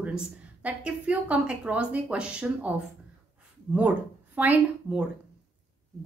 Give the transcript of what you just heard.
Students, that if you come across the question of mode, find mode.